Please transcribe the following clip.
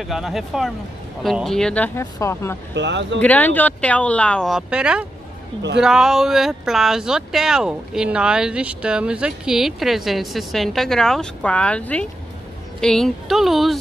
Chegar na reforma. O dia da reforma. Plaza Grande Hotel La Ópera, Grower Plaza Hotel. E nós estamos aqui, 360 graus, quase, em Toulouse.